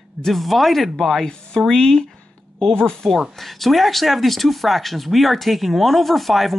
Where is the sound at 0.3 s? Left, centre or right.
Centre.